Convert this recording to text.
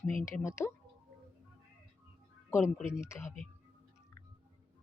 মিনিটের মতো গরম করে নিতে হবে।